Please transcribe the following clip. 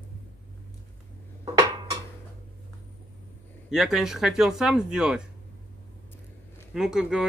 Я, конечно, хотел сам сделать. Ну, как говорится.